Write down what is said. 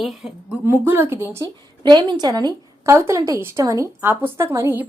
ముగ్గులోకి దించి ప్రేమించానని, కవితలంటే ఇష్టమని, ఆ పుస్తకమని.